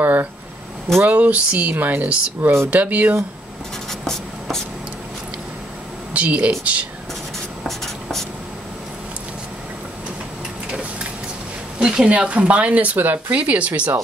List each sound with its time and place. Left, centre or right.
0.0 s a sound: right
1.0 s speech: right
4.0 s writing: centre
6.1 s speech: right
7.3 s writing: centre
11.8 s speech: centre